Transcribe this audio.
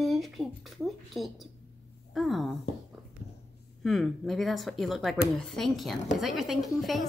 Oh. Maybe that's what you look like when you're thinking. Is that your thinking face?